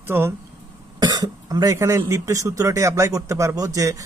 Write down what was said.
তো আমরা এখানে লিফটের সূত্রটি অ্যাপ্লাই করতে পারবো যে।